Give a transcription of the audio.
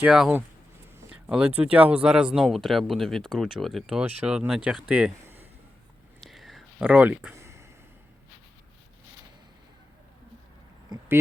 Тягу. Але цю тягу зараз знову треба буде відкручувати, того що натягти ролик.